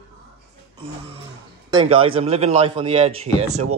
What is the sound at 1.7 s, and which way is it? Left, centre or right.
Speech, centre.